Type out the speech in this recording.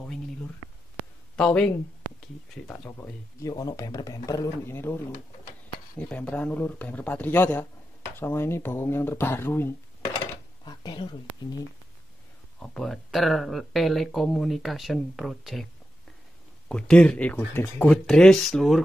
Towing ini, lur. Towing iki sik tak coploki. Iki ono bemper-bemper, lur, ini, lur. Ini bemper anu, lur, bemper Patriot ya. Sama ini bokong yang terbaru ini. Pakai, lur, ini apa Telecommunication Project. Godir, Godres, lur.